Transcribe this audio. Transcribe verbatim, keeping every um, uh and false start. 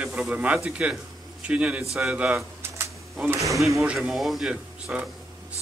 Problematike. Činjenica je da ono što mi možemo ovdje sa